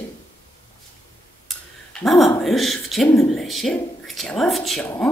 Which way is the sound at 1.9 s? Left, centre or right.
Centre.